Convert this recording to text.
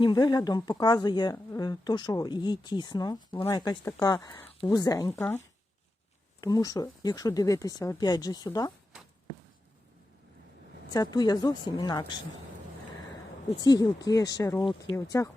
Виглядом показує то, що їй тісно, вона якась така вузенька. Тому що, якщо дивитися опять же сюди, ця туя зовсім інакша. Оці гілки широкі, оця.